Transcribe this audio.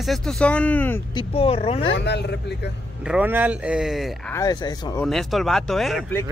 Estos son tipo Ronal. Ronal réplica. Ronal, es honesto el vato, ¿eh? Réplica.